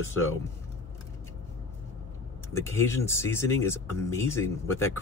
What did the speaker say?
So the Cajun seasoning is amazing with that.